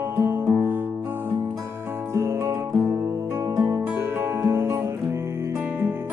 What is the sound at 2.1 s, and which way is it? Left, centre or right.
Music, right.